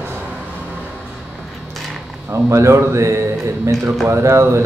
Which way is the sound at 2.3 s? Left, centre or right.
Right.